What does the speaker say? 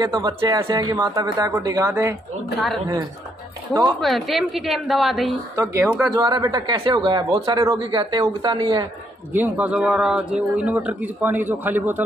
तो बच्चे ऐसे हैं कि माता पिता को दिखा दे। तो टेम की टेम दवा दी। तो गेहूं का ज्वारा बेटा कैसे उगाया? बहुत सारे रोगी कहते हैं उगता नहीं है। गेहूं का जवारा जो इन्वर्टर की पानी की जो खाली बोतल।